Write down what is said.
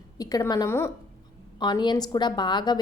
ఇక్కడ మనము ఆనియన్స్ కూడా బాగా